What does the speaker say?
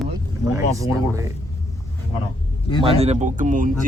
3 മാസം കൂടെ കൊടുക്കും. ആണോ? മദീന പോക്ക്.